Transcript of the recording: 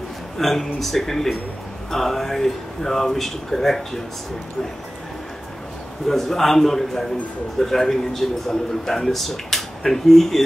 And secondly, I wish to correct your statement, because I'm not a driving force. The driving engine is Honorable Prime Minister, and he